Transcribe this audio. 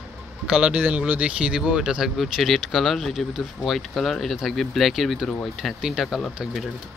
Colour ডিজাইনগুলো দেখিয়ে দিব। এটা থাকবে হচ্ছে রেড কালার, এটার ভিতর হোয়াইট কালার, এটা থাকবে ব্ল্যাকের ভিতরে হোয়াইট। হ্যাঁ, তিনটা কালার থাকবে এটার ভিতর।